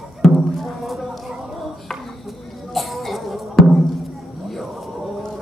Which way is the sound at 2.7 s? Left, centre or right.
Centre.